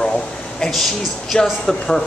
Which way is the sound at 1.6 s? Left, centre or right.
Centre.